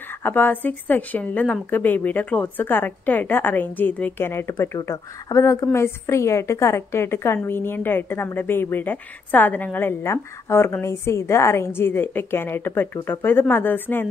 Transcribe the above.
അപ്പോൾ ആ 6 സെക്ഷനിൽ നമുക്ക് ബേബിയുടെ ക്ലോത്ത്സ് കറക്റ്റായിട്ട് അറേഞ്ച് ചെയ്ത് വെക്കാനായിട്ട് പറ്റും കേട്ടോ. അപ്പോൾ നമുക്ക് മെസ് ഫ്രീ ആയിട്ട് കറക്റ്റായിട്ട് കൺവീനിയൻ്റ് ആയിട്ട് നമ്മുടെ ബേബിയുടെ സാധനങ്ങളെല്ലാം ഓർഗനൈസ് ചെയ്ത് അറേഞ്ച് ചെയ്ത് വെക്കാനായിട്ട് പറ്റും കേട്ടോ. അപ്പോൾ ഇത് മദേഴ്സിന്.